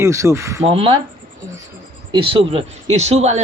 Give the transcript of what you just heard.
Yusuf. Mohammad Yusuf. Yusuf.